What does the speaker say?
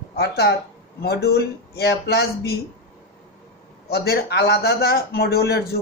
অর্থাৎ মডিউল এ plus B ওদের আলাদা আলাদা মডিউলের।